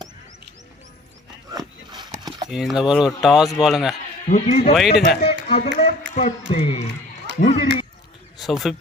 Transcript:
இந்த பால் ஒரு டாஸ் பாலுங்க, வைடுங்க. ஸோ.